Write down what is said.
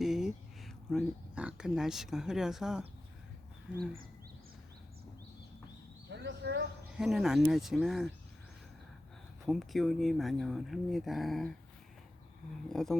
오늘 약간 날씨가 흐려서 해는 안 나지만 봄 기운이 만연합니다. 여동.